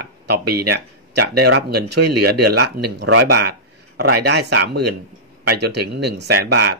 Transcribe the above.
ต่อปีเนี่ยจะได้รับเงินช่วยเหลือเดือนละ 100 บาท รายได้ 30,000 ไปจนถึง 100,000 บาท